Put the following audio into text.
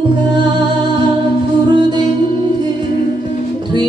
누가 부르는 듯.